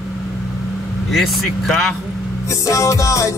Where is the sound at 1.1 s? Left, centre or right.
Centre.